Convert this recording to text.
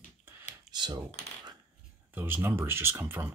So those numbers just come from